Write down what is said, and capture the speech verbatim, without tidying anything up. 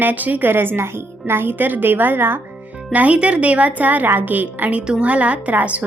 गरज नाही, नाहीतर देवाला नाहीतर देवाचा राग येईल आणि तुम्हाला त्रास होईल.